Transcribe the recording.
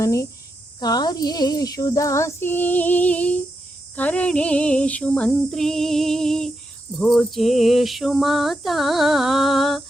కార్యేషు దాసీ కరణేషు మంత్రీ భోజేషు మాతా.